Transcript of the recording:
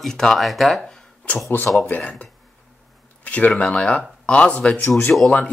itaətə çoxlu savab verəndir. Fikir verin mənaya. Az və cüzi olan.